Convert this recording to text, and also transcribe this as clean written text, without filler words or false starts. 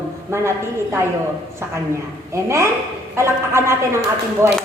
Manatili tayo sa Kanya. Amen? Palakpakan natin ang ating buhay.